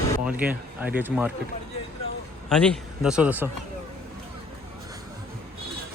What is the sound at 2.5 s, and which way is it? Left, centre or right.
A man's voice, centre.